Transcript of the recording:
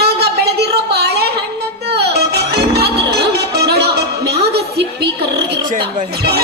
ಬೆಳೆದಿರೋ ಬಾಳೆಹಣ್ಣದ್ದು. ಆದ್ರ ನೋಡು, ಮ್ಯಾಗ ಸಿಪ್ಪಿ ಕರ್ರಗಿರುತ್ತ.